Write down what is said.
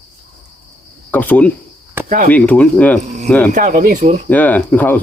กับ 0 เก้า วิ่ง 0 เออ เออ 9 กับวิ่ง 0 เออ เข้า